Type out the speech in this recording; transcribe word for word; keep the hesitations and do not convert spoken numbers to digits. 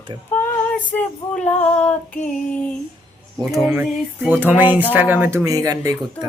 पास बुला के প্রথমে প্রথমে ইনস্টাগ্রামে তুমি এই গানটাই করতে।